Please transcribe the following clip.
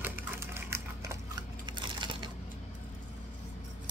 (no speech)